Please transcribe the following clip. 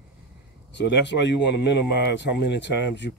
So that's why you want to minimize how many times you